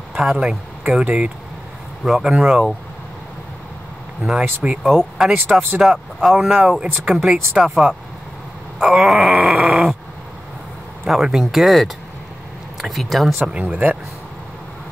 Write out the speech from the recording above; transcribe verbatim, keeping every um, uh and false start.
Paddling. Go, dude. Rock and roll. Nice we... Oh, and he stuffs it up. Oh no, it's a complete stuff up. Oh! That would have been good if you'd done something with it.